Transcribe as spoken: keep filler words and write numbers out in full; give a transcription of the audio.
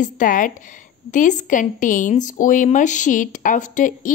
Is that this contains O M R sheet after.